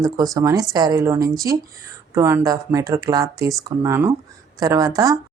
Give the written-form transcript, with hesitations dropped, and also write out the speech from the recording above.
అందుకోసమని శారీలో నుంచి 2.5 మీటర్ క్లాత్ తీసుకున్నాను. తర్వాత.